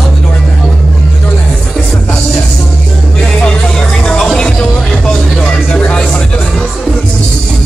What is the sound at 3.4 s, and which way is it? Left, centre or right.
Music, centre.